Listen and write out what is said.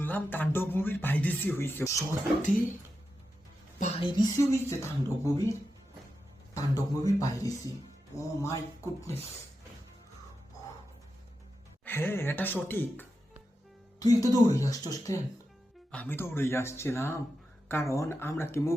শুনলাম তাণ্ডব মুভির পাইরেসি হইছে। সত্যি পাইরেসি হইছে তাণ্ডব মুভির? তাণ্ডব মুভির piracy, oh my goodness. হ্যাঁ, এটা সঠিক। তুই তো দৌড়ে আসছস কেন? আমি দৌড়ে আসছিলাম কারণ আমরা কি।